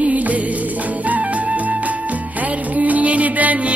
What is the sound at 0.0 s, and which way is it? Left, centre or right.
Music, right.